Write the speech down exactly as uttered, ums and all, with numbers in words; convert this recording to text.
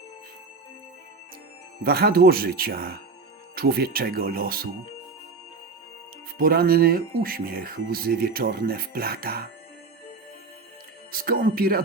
Wahadło życia, człowieczego losu, w poranny uśmiech łzy wieczorne wplata. Skąpi.